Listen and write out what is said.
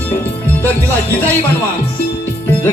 तर तिला जिजाई बनवा. जर.